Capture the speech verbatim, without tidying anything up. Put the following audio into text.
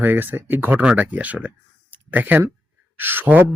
হয়ে গেছে। এই ঘটনাটা কি আসলে? দেখেন, সব।